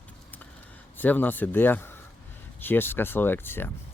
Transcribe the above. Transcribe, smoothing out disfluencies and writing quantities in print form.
Це в нас іде чешська селекція.